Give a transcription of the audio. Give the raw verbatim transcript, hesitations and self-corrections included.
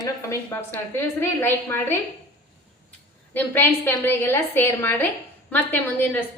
Comment ಬಾಕ್ಸ್ನಲ್ಲಿ ತಿಳಿಸ್ರಿ. Like ಮಾಡಿರಿ, ನಿಮ್ಮ ಫ್ರೆಂಡ್ಸ್ ಫ್ಯಾಮಿಲಿಗೆಲ್ಲ ಶೇರ್ ಮಾಡಿರಿ. ಮತ್ತೆ ಮುಂದಿನ ರೆಸಿಪಿ.